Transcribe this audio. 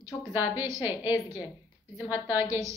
Çok güzel bir şey, ezgi. Bizim hatta genç